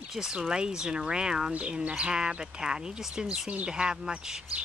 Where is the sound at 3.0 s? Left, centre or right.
Centre.